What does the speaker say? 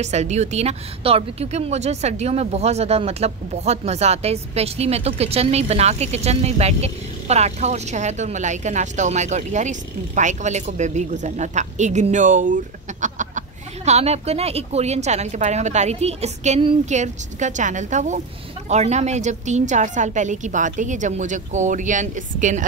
सर्दी होती है ना तो और भी, क्योंकि मुझे सर्दियों में बहुत ज़्यादा मतलब बहुत मज़ा आता है। स्पेशली मैं तो किचन में ही बना के, किचन में ही बैठ के पराठा और शहद और मलाई का नाश्ता, ओ my God यार, इस बाइक वाले को भी गुजरना था, इग्नोर। हाँ, मैं आपको ना एक कोरियन चैनल के बारे में बता रही थी, स्किन केयर का चैनल था वो। और ना मैं जब 3-4 साल पहले की बात है ये, जब मुझे कोरियन स्किन।